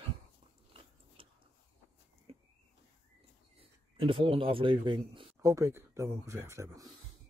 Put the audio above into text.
In de volgende aflevering hoop ik dat we hem geverfd hebben.